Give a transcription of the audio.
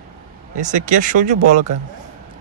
Esse aqui é show de bola, cara.